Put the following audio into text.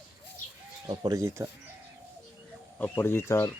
অপরাজিতা। অপরাজিতার।